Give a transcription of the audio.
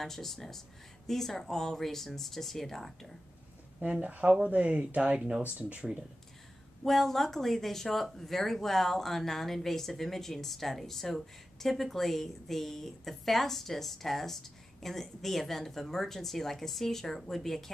Consciousness. These are all reasons to see a doctor. And how were they diagnosed and treated? Well, luckily they show up very well on non-invasive imaging studies. So typically the fastest test in the event of emergency like a seizure would be a